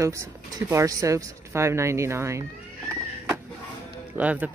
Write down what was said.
Soaps, two bar soaps, $5.99. Love the